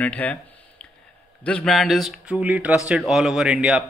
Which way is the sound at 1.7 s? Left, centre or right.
Centre.